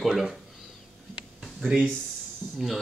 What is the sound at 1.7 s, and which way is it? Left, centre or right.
Speech, centre.